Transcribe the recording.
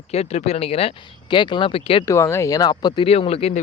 கேட்டிருப்பீங்கன்னு நினைக்கிறேன். கேட்கலன்னா போய் கேட்டு வாங்க. ஏன்னா அப்போ தெரியும் உங்களுக்கு இந்த.